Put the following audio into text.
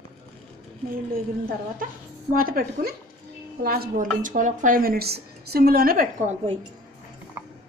నీళ్ళు ఎగిరిన తర్వాత మూత పెట్టుకుని గ్లాస్ బోర్లించుకోవాలి. ఒక 5 మినిట్స్ సిమ్లోనే పెట్టుకోవాలి పొయ్యి.